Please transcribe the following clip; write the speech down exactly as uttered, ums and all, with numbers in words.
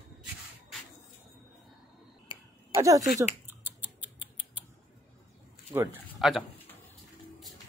अच्छा अच्छा अच्छा, गुड, आजा।